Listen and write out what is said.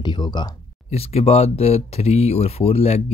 होगा। इसके बाद 3 और 4 लेग।